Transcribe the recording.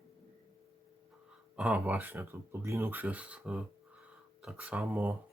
Aha, właśnie, to pod Linux jest tak samo.